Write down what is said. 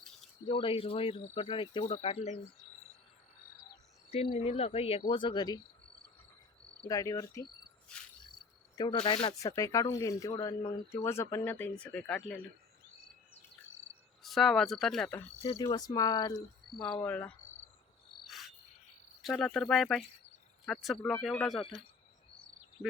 जेवढं हिरवं हिरवं कडळ आहे तेवढं काढलंय मी. त्यांनी नेलं काही एक वजं घरी गाडीवरती, तेवढं राहिला सकाळी काढून घेईन तेवढं, आणि मग ते वजं पण नेता येईन सकाळी काढलेलं. 6 वाजत आले आता, ते दिवस मावळला. चला तर बाय बाय. आजचा ब्लॉग एवढाच होता.